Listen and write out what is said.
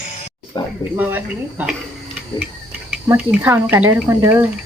มาไว้ทางนี้ค่ะ มากินข้าวนำกันเด้อทุกคนเด้อ